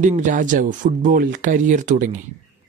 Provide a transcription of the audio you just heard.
രാജാവ് ഫുട്ബോളിൽ കരിയർ തുടങ്ങി.